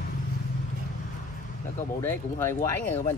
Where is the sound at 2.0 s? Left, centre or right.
Centre.